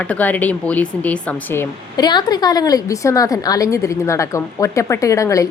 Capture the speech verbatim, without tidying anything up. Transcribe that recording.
നാട്ടുകാരുടെയും പോലീസിന്റെയും സംശയം. രാത്രികാലങ്ങളിൽ വിശ്വനാഥൻ അലഞ്ഞു തിരിഞ്ഞു നടക്കും. ഒറ്റപ്പെട്ടയിടങ്ങളിൽ.